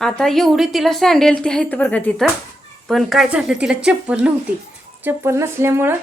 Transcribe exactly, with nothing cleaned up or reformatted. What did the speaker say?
आता एवढी तिला सँडेल ती आहेत बरं का तिथं, पण काय झालं, तिला चप्पल नव्हती. चप्पल नसल्यामुळं.